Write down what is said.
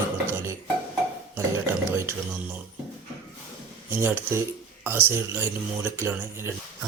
കൊടുത്താൽ നല്ല ടെമ്പറേച്ചർ നിന്നോളും. ഇനി അടുത്ത് ആ സൈഡിൽ അതിന്റെ മൂലക്കിലാണ്.